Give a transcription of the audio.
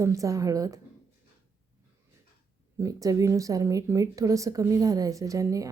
चमचा हळद, चवीनुसार मीठ. मीठ थोडंसं कमी घालायचं, ज्यांनी.